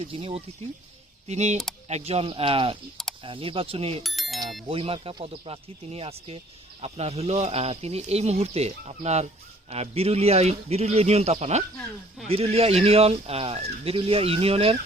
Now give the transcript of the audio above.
যিনি অতিথি তিনি একজন নির্বাচনী বইমার্কা পদপ্রার্থী। তিনি আজকে আপনার হলো তিনি এই মুহূর্তে আপনার বিরুলিয়া ইউনিয়ন তাপা না, বিরুলিয়া ইউনিয়নের।